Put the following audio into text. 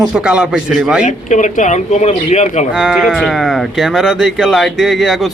মতো কালার পাইছে রে ভাই। একেবারে একটা আনকমন এবং রেয়ার কালার, ঠিক আছে? ক্যামেরা দেখে লাইট দিয়ে গিয়ে।